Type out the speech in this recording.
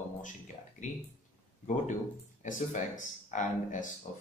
Motion category, go to SFX and S of